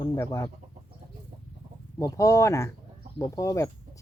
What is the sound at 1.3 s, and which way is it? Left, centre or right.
Chicken, right.